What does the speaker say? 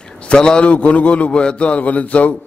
స్థలాలు కొనుగోలు యత్నాలు ఫలించవు.